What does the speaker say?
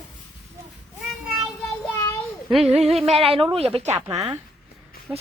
เฮ้ยเฮ้ยเฮ้ยแม่อะไรน้องลูกอย่าไปจับนะ ไม่